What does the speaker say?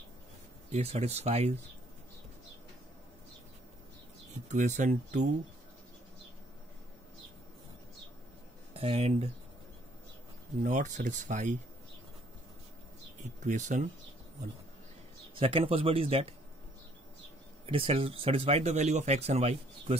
It satisfies equation 2 and not satisfy equation 1. Second possibility is that it is satisfied the value of x and y, equation.